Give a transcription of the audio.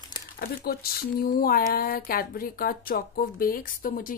अभी कुछ न्यू आया है कैडबरी का चोको बेक्स, तो मुझे।